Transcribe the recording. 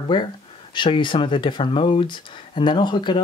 Hardware, show you some of the different modes, and then I'll hook it up.